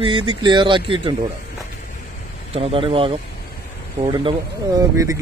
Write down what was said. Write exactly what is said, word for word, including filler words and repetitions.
വീതി ക്ലിയർ ആക്കിയിട്ടുണ്ട് ഇവിടെ. പുത്തനത്താണി ഭാഗം റോഡിന്റെ വീതി.